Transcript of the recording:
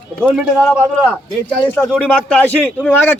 2 मिनिटं झाला बाजूला. 42 ला जोडी मागता अशी तुम्ही मागा.